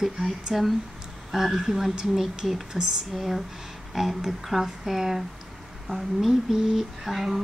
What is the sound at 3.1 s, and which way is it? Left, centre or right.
A woman's voice, centre.